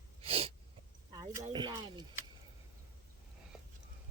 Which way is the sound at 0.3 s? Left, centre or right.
Centre.